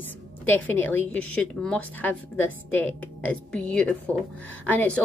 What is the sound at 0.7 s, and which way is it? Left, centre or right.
Speech, centre.